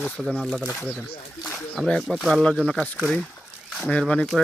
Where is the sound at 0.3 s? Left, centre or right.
Centre.